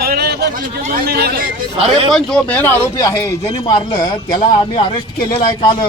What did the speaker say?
अरे, पण जो मेन आरोपी आहे, ज्यांनी मारलं, त्याला आम्ही अरेस्ट केलेला आहे काल.